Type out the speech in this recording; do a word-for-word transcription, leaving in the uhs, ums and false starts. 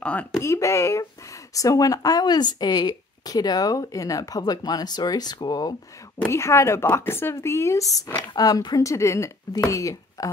On eBay. So when I was a kiddo in a public Montessori school, we had a box of these um, printed in the